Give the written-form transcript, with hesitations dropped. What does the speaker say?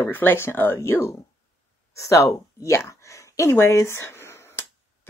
A reflection of you. So, yeah. Anyways,